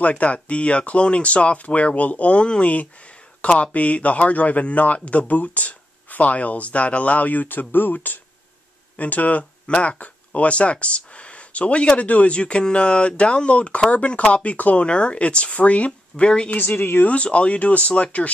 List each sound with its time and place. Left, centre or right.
0.2 s speech: left
2.3 s speech: left
2.6 s speech: left
8.9 s speech: left
16.5 s speech: left
17.0 s speech: left